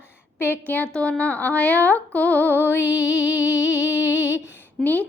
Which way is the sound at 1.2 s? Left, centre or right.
Left.